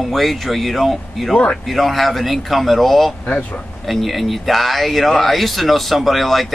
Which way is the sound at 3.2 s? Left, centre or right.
Left.